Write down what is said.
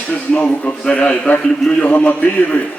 Знову Кобзаря, я так люблю його мотиви.